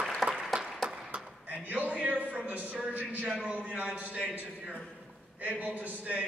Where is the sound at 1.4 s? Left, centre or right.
Right.